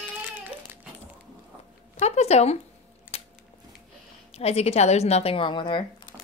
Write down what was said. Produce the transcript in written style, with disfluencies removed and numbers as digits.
Papa's home. As you can tell, there's nothing wrong with her.